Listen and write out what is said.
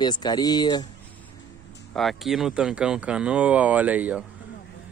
Pescaria. Aqui no Tancão Canoa, olha aí, ó.